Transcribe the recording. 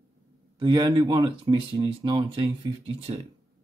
The only one that's missing is 1952.